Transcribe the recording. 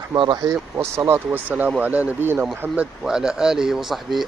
الرحمن الرحيم، والصلاة والسلام على نبينا محمد وعلى آله وصحبه.